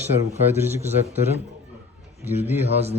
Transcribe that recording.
Arkadaşlar, bu kaydırıcı kızakların girdiği hazne.